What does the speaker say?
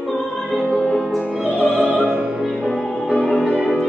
I don't know the.